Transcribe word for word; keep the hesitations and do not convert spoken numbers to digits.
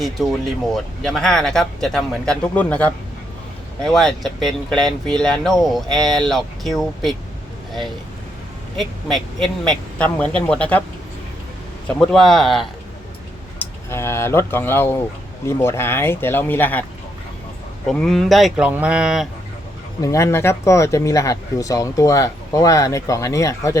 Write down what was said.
จูนรีโมทยามาฮ่านะครับ จะทำเหมือนกันทุกรุ่นนะครับ ไม่ว่าจะเป็น Grand Filano Aerox Cubic X Max N Max ทำเหมือนกันหมดนะครับ สมมุติว่า รถของเรารีโมทหาย แต่เรามีรหัส ผมได้กล่องมา หนึ่งอันนะครับ ก็จะมีรหัสอยู่ สอง ตัว เพราะว่าในกล่องอันนี้เขาจะ